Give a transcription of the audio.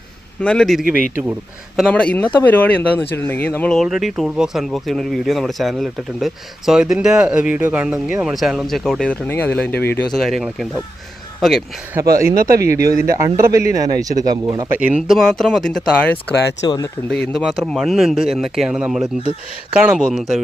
നല്ല രീതിക്ക് വെയിറ്റ് കൂടും. അപ്പോൾ നമ്മുടെ ഇന്നത്തെ പരിപാടി എന്താണെന്ന് വെച്ചിട്ടുണ്ടെങ്കിൽ, നമ്മൾ already tool box unbox ചെയ്യുന്ന ഒരു വീഡിയോ നമ്മുടെ ചാനലിൽ ഇട്ടിട്ടുണ്ട്. സോ ഇതിന്റെ വീഡിയോ കാണണമെങ്കിൽ നമ്മുടെ ചാനലൊന്ന് ചെക്കൗട്ട് ചെയ്തിട്ടുണ്ടെങ്കിൽ അതിലതിന്റെ വീഡിയോസ് കാര്യങ്ങളൊക്കെ ഉണ്ടാവും. ഓക്കെ, അപ്പോൾ ഇന്നത്തെ വീഡിയോ ഇതിന്റെ അണ്ടർബെല്ലി ഞാൻ അഴിച്ചെടുക്കാൻ പോവുകയാണ്. അപ്പോൾ എന്തുമാത്രം അതിന്റെ താഴെ സ്ക്രാച്ച് വന്നിട്ടുണ്ട്, എന്തുമാത്രം മണ്ണുണ്ട് എന്നൊക്കെയാണ് നമ്മൾ ഇന്ന് കാണാൻ പോകുന്നത്.